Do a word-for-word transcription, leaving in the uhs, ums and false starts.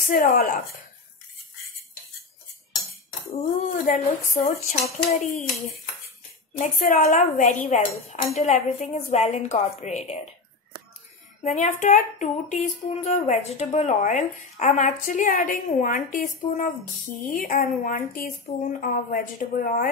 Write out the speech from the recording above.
Mix it all up. Ooh, that looks so chocolatey. Mix it all up very well until everything is well incorporated. Then you have to add two teaspoons of vegetable oil. I'm actually adding one teaspoon of ghee and one teaspoon of vegetable oil.